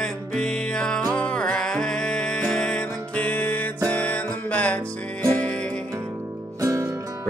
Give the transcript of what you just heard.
Be alright. The kids in the backseat.